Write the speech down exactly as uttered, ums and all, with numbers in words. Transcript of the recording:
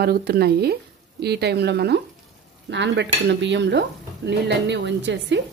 మరుగుతున్నాయి. ఈ టైంలో మనం నానబెట్టుకున్న బియ్యంలో నీళ్ళన్నీ వంచేసి.